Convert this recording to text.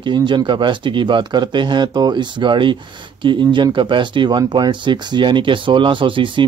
की engine capacity की बात करते हैं तो इस गाड़ी की इंजन कैपेसिटी 1.6 यानी कि 1600 सीसी।